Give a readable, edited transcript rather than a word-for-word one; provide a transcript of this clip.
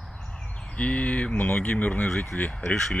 И многие мирные жители решили